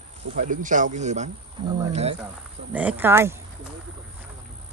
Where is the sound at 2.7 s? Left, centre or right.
Centre.